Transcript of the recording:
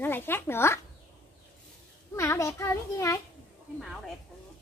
Nó lại khác nữa. Màu đẹp hơn cái gì này? Cái màu đẹp.